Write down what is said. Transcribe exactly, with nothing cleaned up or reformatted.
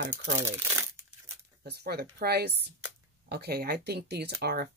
Of curly. But for the price, okay, I think these are a